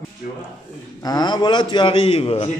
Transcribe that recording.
Ah, voilà, tu arrives.